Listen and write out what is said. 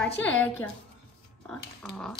É aqui, ó. Ó.